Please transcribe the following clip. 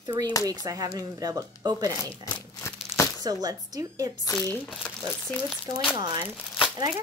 3 weeks I haven't even been able to open anything. So let's do Ipsy. Let's see what's going on. And I got